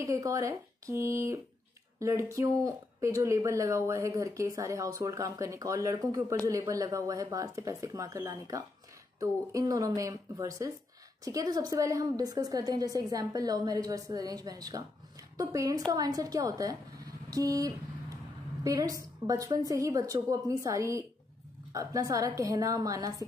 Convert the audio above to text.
एक और है कि लड़कियों पे जो लेबल लगा हुआ है घर के सारे हाउस होल्ड काम करने का, और लड़कों के ऊपर जो लेबल लगा हुआ है बाहर से पैसे कमा कर लाने का, तो इन दोनों में वर्सेस। ठीक है, तो सबसे पहले हम डिस्कस करते हैं जैसे example love marriage versus arrange marriage का। तो पेरेंट्स का माइंडसेट क्या होता है कि पेरेंट्स बचपन से ही बच्चों को अपना सारा कहना मानना।